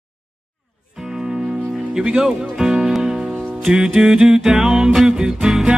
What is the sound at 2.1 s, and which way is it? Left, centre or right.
Music, centre.